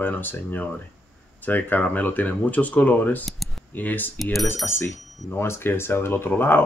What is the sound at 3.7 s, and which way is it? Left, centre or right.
Speech, left.